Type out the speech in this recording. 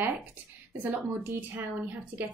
There's a lot more detail and you have to get